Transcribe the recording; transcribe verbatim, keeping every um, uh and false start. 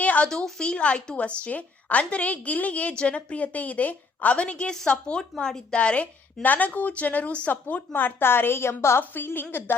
ಅದು ಫೀಲ್ ಆಯ್ತು ಅಷ್ಟೇ. ಅಂದರೆ ಗಿಲ್ಲಿಗೆ ಜನಪ್ರಿಯತೆ ಇದೆ, ಅವನಿಗೆ ಸಪೋರ್ಟ್ ಮಾಡಿದ್ದಾರೆ, ನನಗೂ ಜನರು ಸಪೋರ್ಟ್ ಮಾಡ್ತಾರೆ ಎಂಬ ಫೀಲಿಂಗ್.